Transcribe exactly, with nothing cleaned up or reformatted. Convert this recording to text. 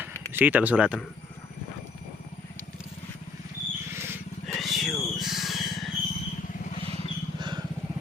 ಶೀತಲ ಸುರಾತನ್. ಶೂಸ್.